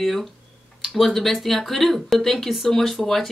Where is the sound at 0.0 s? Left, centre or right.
Centre.